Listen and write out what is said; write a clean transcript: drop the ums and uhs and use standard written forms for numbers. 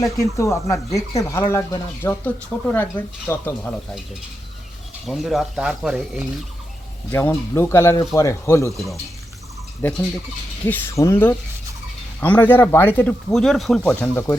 কিন্তু আপনার দেখতে ভালো লাগবে না, যত ছোট রাখবেন তত ভালো থাকবে বন্ধুরা। তারপরে এই যেমন ব্লু কালারের পরে হলুদ রং, দেখুন দেখি কি সুন্দর। আমরা যারা বাড়িতে একটু পুজোর ফুল পছন্দ করি।